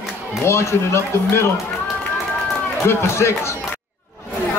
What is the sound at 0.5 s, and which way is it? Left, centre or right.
Speech, left.